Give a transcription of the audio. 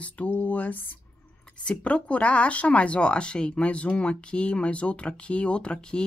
Duas. Se procurar, acha mais, ó, achei mais um aqui, mais outro aqui, outro aqui.